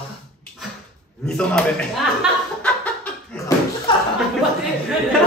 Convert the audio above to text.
味噌鍋。